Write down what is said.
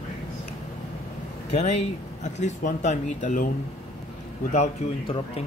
Can I at least one time eat alone without you interrupting?